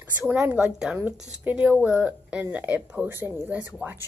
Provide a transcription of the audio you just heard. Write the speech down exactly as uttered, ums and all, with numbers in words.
So when I'm like done with this video, will and it posts and you guys watch.